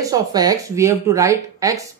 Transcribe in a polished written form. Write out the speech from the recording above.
Of x we have to write x.